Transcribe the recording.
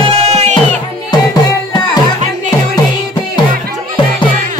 حني يا لالا حني وليدي.